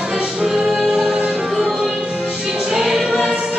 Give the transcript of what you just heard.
Veșmântul și cel mai.